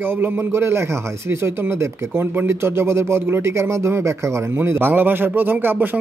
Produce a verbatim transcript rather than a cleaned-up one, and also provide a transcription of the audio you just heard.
অবলম্বন করে লেখা হয়? শ্রী চৈতন্য দেবকে। কোন পণ্ডিত চর্যাপদের পদগুলো টিকার মাধ্যমে ব্যাখ্যা করেন? মুনি। বাংলা ভাষার প্রথম কাব্য।